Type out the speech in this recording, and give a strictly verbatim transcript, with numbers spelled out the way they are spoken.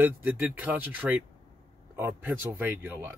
It did concentrate on Pennsylvania a lot.